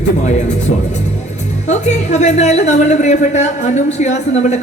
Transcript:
ഹൃദ്യമായ സ്വാഗതം. ഓക്കെ, അപ്പൊ എന്തായാലും നമ്മളുടെ പ്രിയപ്പെട്ട അനും ഷിയാസ് നമ്മുടെ.